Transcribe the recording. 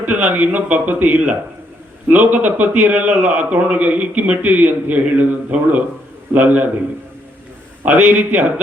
ಬಿಟ್ಟು ನನಗೆ ಇನ್ನೊಬ್ಬ ಪತಿ ಇಲ್ಲ, ಲೋಕದ ಪತಿಯರೆಲ್ಲ ತಗೊಂಡೋಗಿ ಇಕ್ಕಿ ಮೆಟ್ಟಿರಿ ಅಂತ ಹೇಳಿದಂಥವಳು ಲಲ್ಲಾದೇವಿ. ಅದೇ ರೀತಿ.